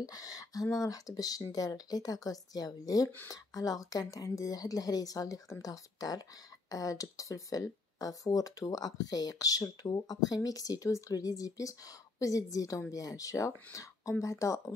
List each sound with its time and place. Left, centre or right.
0.0 s speech: left